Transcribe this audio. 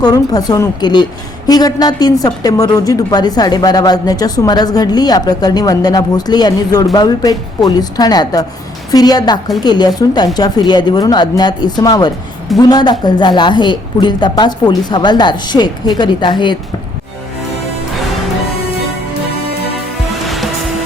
करून फसवणूक केली. ही घटना 3 सप्टेंबर रोजी दुपारी 12:30 वाजण्याच्या सुमारास घडली. या प्रकरणी वंदना भोसले यांनी जोडभावी पेठ पोलीस ठाण्यात फिर्याद दाखल केली असून त्यांच्या फिर्यादीवरून अज्ञात इसमावर गुन्हा दाखल झाला आहे. पुढील तपास पोलीस हवालदार शेख हे करीत आहेत.